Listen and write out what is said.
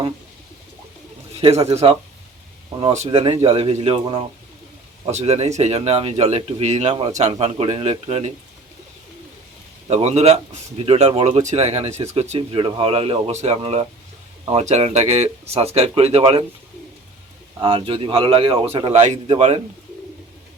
Fresh আছে সব, কোনো অসুবিধা নেই, জলে ভিজলেও কোনো অসুবিধা নেই। সেই জন্য আমি জলে একটু ভিজিয়ে নিলাম, ওরা চান ফান করে নিল একটুখানি। তা বন্ধুরা, ভিডিওটা আর বড় করছি না, এখানে শেষ করছি। ভিডিওটা ভালো লাগলে অবশ্যই আপনারা আমার চ্যানেলটাকে সাবস্ক্রাইব করে দিতে পারেন, আর যদি ভালো লাগে অবশ্যই একটা লাইক দিতে পারেন।